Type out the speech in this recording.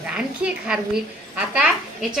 आणखी एक हार होईल. आता याच्या.